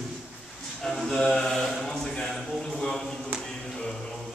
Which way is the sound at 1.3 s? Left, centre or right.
Centre.